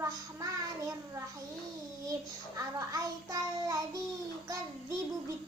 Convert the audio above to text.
Bismillahirrahmanirrahim. Ara'aital ladzi yukadzibu.